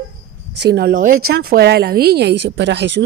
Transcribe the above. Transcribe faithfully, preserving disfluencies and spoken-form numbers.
sino lo echan fuera de la viña. Y dice, pero a Jesús